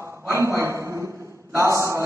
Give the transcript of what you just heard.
1 by 2 last.